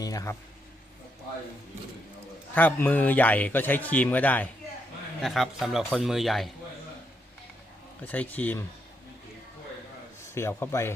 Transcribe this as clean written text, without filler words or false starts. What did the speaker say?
นี่นะครับ ถ้ามือใหญ่ก็ใช้ครีมก็ได้ นะครับสำหรับคนมือใหญ่ ก็ใช้ครีม เสียบเข้าไป